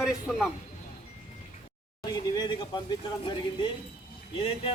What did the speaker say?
నివేదిక పంపించడం జరిగింది. ఏదైతే